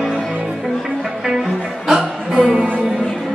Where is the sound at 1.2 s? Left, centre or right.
Centre.